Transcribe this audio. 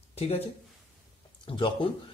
ঠিক আছে, যখন।